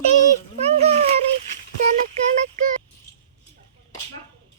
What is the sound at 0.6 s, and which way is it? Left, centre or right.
Speech, centre.